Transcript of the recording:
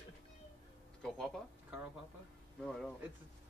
Kaupapa? Kaupapa? No, I don't. It's.